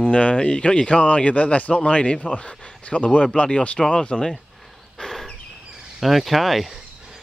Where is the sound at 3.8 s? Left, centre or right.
Centre.